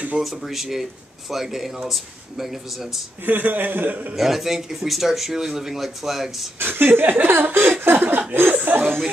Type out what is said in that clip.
We both appreciate Flag Day and all its magnificence. And I think if we start truly living like flags, we